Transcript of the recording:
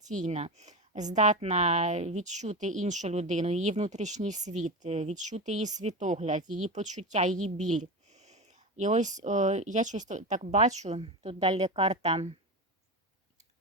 Емпатійна, здатна відчути іншу людину, її внутрішній світ, відчути її світогляд, її почуття, її біль. І ось я щось так бачу, тут далі карта.